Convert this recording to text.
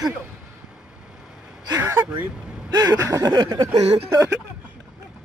Breathe.